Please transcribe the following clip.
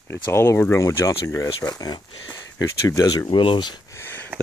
It's all overgrown with Johnsongrass right now. Here's two desert willows.